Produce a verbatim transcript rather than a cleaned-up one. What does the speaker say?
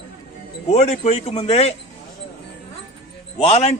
కోడి కొయ్యక ముందే వాలంటీర్.